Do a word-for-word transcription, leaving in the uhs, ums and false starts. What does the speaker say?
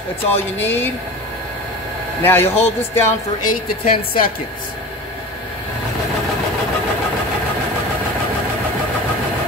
That's all you need. Now you hold this down for eight to ten seconds.